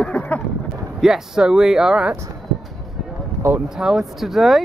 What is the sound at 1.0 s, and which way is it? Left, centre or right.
Speech, centre.